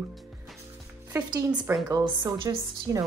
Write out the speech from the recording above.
15 sprinkles. So just, you know,